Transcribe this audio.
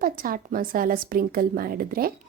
Chat masala sprinkle ಮಾಡಿದ್ರೆ.